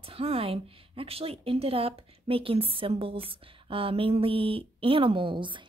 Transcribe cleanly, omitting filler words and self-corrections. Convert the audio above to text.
Time, I actually ended up making symbols, mainly animals.